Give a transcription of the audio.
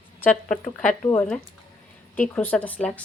ચટપટું, ખાટું અને તીખું સરસ લાગશે.